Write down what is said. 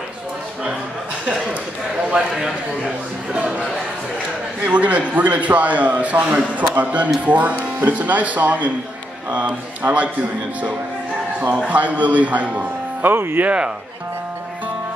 All my fans go. Hey, we're gonna try a song I've done before, but it's a nice song and I like doing it. So, called "Hi Lily, Hi Low." Oh yeah.